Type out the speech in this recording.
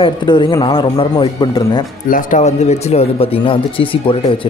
எடுத்துகிட்டு வரீங்க. நானும் ரொம்ப நேரமாக வெயிட் பண்ணிட்டு இருந்தேன். லாஸ்ட்டாக வந்து வெஜ்ஜில் வந்து பார்த்தீங்கன்னா வந்து சீசி பொட்டேட்டோ வச்சு.